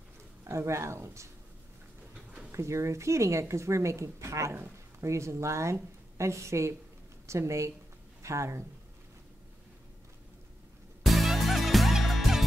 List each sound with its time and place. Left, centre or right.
0.5 s a woman's voice: right
2.5 s a woman's voice: right
11.0 s music: centre